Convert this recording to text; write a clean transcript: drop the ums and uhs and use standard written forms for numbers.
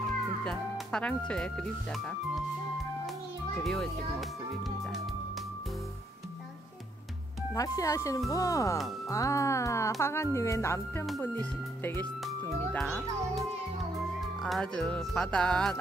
진짜 사랑초의 그림자가 그리워진 모습입니다. 낚시하시는 분, 아, 화가님의 남편분이 되겠습니다. 아주 바다.